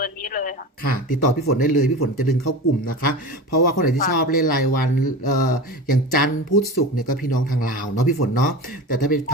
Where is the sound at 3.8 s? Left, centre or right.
Left.